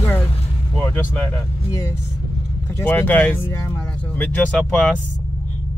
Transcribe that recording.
Girl. Wow, just like that. Yes. Boy, guys, me just a pass.